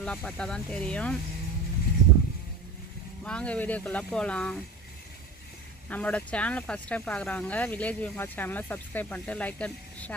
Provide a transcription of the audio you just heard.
பார்த்தா தான் தெரியும். வாங்க வீடியோக்குள்ளே போகலாம். நம்மளோட சேனலை ஃபஸ்ட் டைம் பார்க்குறாங்க, வில்லேஜ் விமா சேனலை சப்ஸ்கிரைப் பண்ணிட்டு like and share.